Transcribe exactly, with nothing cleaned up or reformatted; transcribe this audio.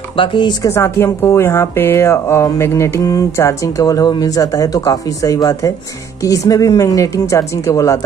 बाकी इसके साथ ही हमको यहाँ पे magnetic charging cable है वो मिल जाता है, तो काफी सही बात है कि इसमें भी magnetic charging cable आता है।